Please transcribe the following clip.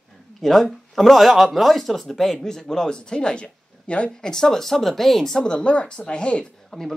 You know, I mean, I used to listen to bad music when I was a teenager, you know, and some of the bands, some of the lyrics that they have. I remember.